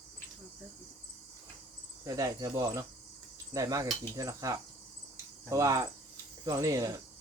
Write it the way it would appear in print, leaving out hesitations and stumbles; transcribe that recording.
เทื่อได้เทื่อบ่เนาะ ได้มากก็กินเทื่อละคาบ เพราะว่าช่วงนี้น่ะ